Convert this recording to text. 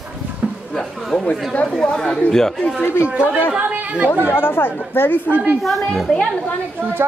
Yeah. Sleepy, go there. Go to the other side. Very sleepy. Yeah.